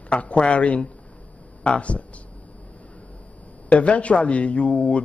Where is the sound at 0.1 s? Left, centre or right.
Left.